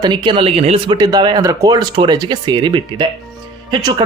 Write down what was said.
ತನಿಖೆಯಲ್ಲಿಗೆ ನಿಲ್ಲಿಸಿಬಿಟ್ಟಿದ್ದಾವೆ. ಅಂದ್ರೆ ಕೋಲ್ಡ್ ಸ್ಟೋರೇಜ್ಗೆ ಸೇರಿಬಿಟ್ಟಿದೆ. ಹೆಚ್ಚು.